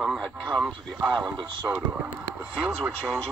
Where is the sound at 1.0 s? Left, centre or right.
Centre.